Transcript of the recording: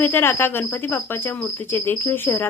तर आता गणपती बाप्पाच्या मूर्तीचे देखील शहरात.